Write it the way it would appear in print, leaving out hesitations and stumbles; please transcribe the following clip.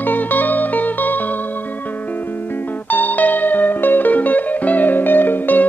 (no speech)